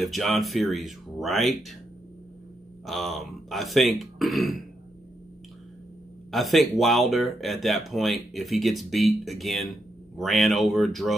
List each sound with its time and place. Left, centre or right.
0.0 s speech: centre
2.9 s speech: centre
6.3 s speech: centre